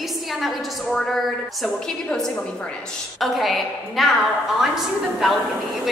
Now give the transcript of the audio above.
Stand that we just ordered. So we'll keep you posted when we furnish. Okay, now onto the balcony.